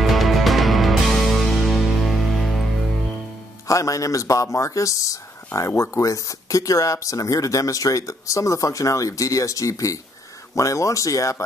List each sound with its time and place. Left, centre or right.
0.0 s music: centre
3.6 s speech: left